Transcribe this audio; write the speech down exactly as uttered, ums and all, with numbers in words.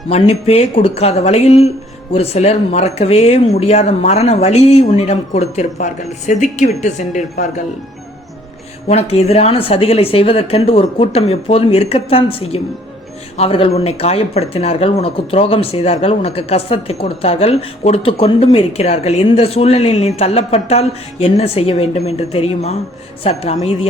மன்னிப்பே கொடுக்காத வழியில் ஒரு சிலர் மறக்கவே முடியாத மரண வலியை உன்னிடம் கொடுத்திருப்பார்கள், செதுக்கிவிட்டு சென்றிருப்பார்கள். உனக்கு எதிரான சதிகளை செய்வதற்கென்று ஒரு கூட்டம் எப்போதும் இருக்கத்தான் செய்யும். அவர்கள் உன்னை காயப்படுத்தினார்கள், உனக்கு துரோகம் செய்தார்கள், உனக்கு கஷ்டத்தை கொடுத்தார்கள், கொடுத்து கொண்டும் இருக்கிறார்கள். இந்த சூழ்நிலையில் நீ தள்ளப்பட்டால் என்ன செய்ய வேண்டும் என்று தெரியுமா? சற்று அமைதியாக.